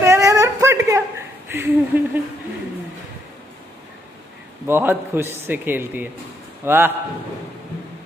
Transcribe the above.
अरे अरे फट गया। बहुत खुश से खेलती है, वाह।